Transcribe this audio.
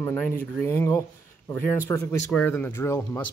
From a 90-degree angle over here and it's perfectly square, then the drill must